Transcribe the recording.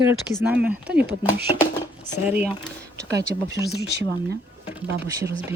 Chwileczki znamy, to nie podnoszę. Serio. Czekajcie, bo przecież zrzuciłam, nie? Babo się rozbija.